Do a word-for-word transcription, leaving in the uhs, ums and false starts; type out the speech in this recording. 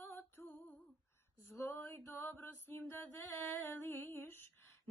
Zlo i dobro s njim da deliš.